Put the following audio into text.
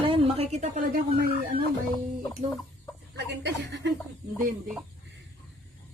Ayan, makikita pala dyan kung may, ano, may itlog. Lagyan ka dyan. Hindi, hindi.